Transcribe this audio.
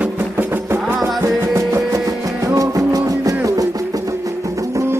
Alade, Ogun onílé òrèké.